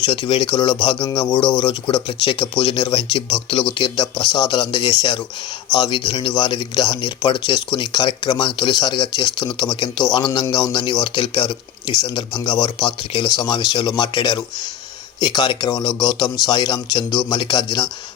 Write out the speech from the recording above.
చవితి వేడుకలలో భాగంగా మూడవ రోజు కూడా ప్రత్యేక పూజ నిర్వహించి భక్తులకు తీర్థ ప్రసాదాలు అందజేశారు. ఆ వీధులని వారి విగ్రహాన్ని ఏర్పాటు చేసుకుని కార్యక్రమాన్ని తొలిసారిగా చేస్తున్న తమకెంతో ఆనందంగా ఉందని వారు తెలిపారు. ఈ సందర్భంగా వారు పాత్రికేయుల సమావేశంలో మాట్లాడారు. ఈ కార్యక్రమంలో గౌతమ్, సాయిరాం, చందు, మల్లికార్జున,